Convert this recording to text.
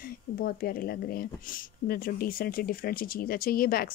बहुत प्यारे लग रहे हैं, मतलब डिसेंट सी डिफरेंट सी चीज़। अच्छा, ये बैक।